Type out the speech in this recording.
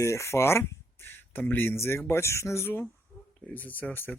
Фар, там лінзи, як бачиш внизу. І за це все.